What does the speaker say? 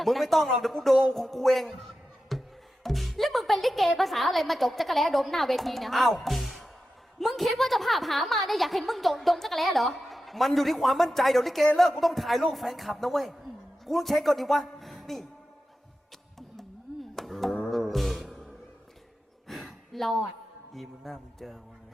มึงไม่ต้องหรอกเดี๋ยวกูโดของกูเอง แล้วมึงเป็นลิเกภาษาอะไรมาจกจักรแล้ดมหน้าเวทีเนี่ยฮะ อ้าว มึงคิดว่าเจะภาพหามาเนี่ยอยากเห็นมึงจกดมจักรแล้เหรอ มันอยู่ที่ความมั่นใจเดี๋ยวลิเกเลิกกูต้องถ่ายรูปแฟนคลับนะเว้ย กูต้องเช็คก่อนดิวะ นี่ รอด อีมึงหน้ามึงเจอมึง